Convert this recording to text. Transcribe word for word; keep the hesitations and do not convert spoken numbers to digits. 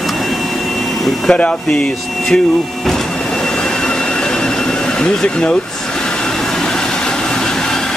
We've cut out these two music notes.